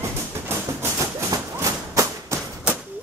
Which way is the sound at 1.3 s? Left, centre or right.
Right.